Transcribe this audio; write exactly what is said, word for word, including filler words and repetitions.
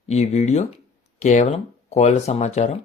ఈ వీడియో కేవలం కోళ్ళ సమాచారం.